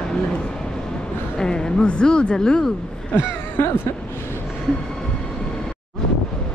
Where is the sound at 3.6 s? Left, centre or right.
Left.